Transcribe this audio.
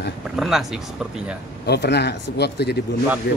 Pernah sih sepertinya. Oh, pernah waktu jadi gubernur. Waktu.